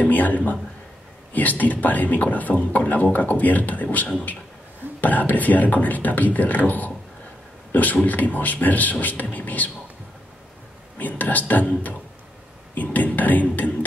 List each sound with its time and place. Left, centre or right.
0.0 s a man's voice: left
11.0 s speech: left